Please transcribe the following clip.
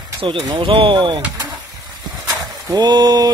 Xauj cov no soj.